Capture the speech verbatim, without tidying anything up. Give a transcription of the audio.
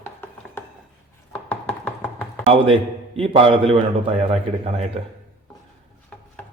മാവ് ദേ ഈ പാകത്തിൽ വേണം തയ്യാറാക്കി എടുക്കാനായിട്ട്.